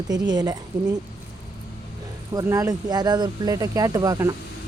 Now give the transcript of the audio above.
தெரியலை. இனி ஒரு நாள் யாராவது ஒரு பிள்ளைகிட்ட கேட்டு பார்க்கணும்.